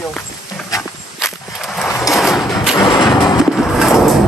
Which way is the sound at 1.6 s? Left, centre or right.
Centre.